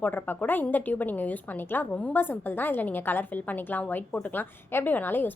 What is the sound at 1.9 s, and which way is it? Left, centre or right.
Speech, left.